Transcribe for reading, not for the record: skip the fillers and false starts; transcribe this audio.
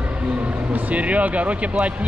Серега, руки плотнее.